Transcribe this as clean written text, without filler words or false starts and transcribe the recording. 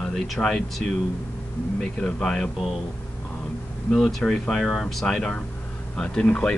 They tried to make it a viable military firearm, sidearm. Didn't quite